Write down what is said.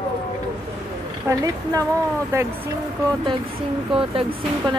Palit na mo, tag 5, tag 5, tag 5 na.